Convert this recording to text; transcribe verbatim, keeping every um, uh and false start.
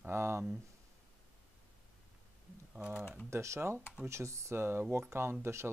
Um, uh, dash L, which is uh, word count dash L.